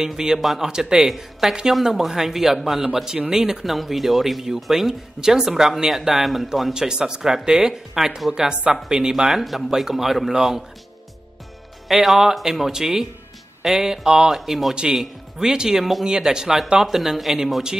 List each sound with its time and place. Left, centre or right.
0.0 s speech: centre
0.7 s speech: centre
6.7 s speech: centre
9.1 s speech: centre
11.9 s speech: centre
14.0 s speech: centre
14.3 s speech: centre
15.8 s speech: centre